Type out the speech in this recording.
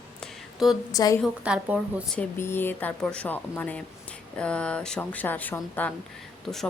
তো যাই হোক, তারপর হচ্ছে বিয়ে, তারপর মানে সংসার, সন্তান, তো সব।